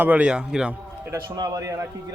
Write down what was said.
বাড়িয়া গ্রাম। এটা সোনাবাড়িয়া নাকি?